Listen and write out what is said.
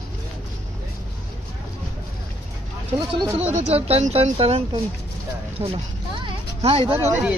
चलो चलो चलो उधर चलो, ton ton ton ton, चलो। हाँ इधर है।